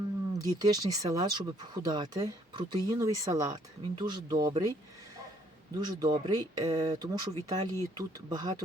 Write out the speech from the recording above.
Дієтичний салат, щоб похудати. Протеїновий салат. Він дуже добрий, дуже добрий, тому що в Італії тут багато.